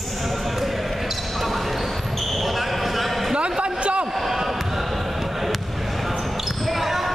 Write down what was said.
2分鐘。